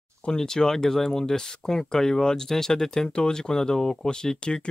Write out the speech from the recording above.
こんにちは、下左衛門です。今回は自転車で転倒事故などを起こし、救急